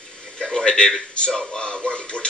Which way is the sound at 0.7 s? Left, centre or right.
Left.